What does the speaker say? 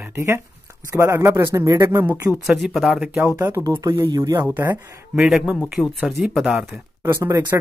ठीक है, उसके बाद अगला प्रश्न है, मेढक में मुख्य उत्सर्जी पदार्थ क्या होता है? तो दोस्तों ये यूरिया होता है, मेढक में मुख्य उत्सर्जी पदार्थ है। प्रश्न नंबर 61।